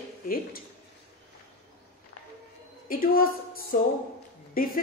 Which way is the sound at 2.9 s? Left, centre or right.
Left.